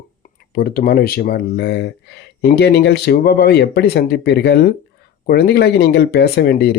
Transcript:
பொருத்தமான விஷயமா இல்லை. இங்கே நீங்கள் சிவபாபாவை எப்படி சந்திப்பீர்கள்? குழந்தைகளாகி நீங்கள் பேச வேண்டியிருக்கிறது.